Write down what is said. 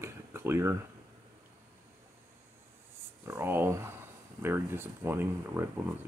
Clear. They're all very disappointing. The red one was